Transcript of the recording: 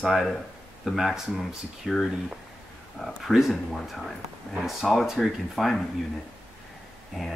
Of the maximum security prison one time in a solitary confinement unit. And